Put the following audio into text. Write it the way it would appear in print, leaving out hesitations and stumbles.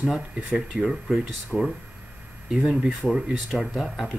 Not affect your credit score even before you start the application.